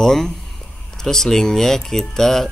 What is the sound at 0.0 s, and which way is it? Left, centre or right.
Speech, centre.